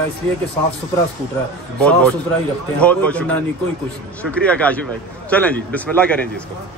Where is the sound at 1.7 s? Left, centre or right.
Centre.